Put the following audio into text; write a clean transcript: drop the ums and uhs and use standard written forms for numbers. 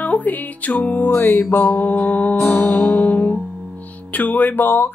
วให้ช่วยบอก ช่วยบอก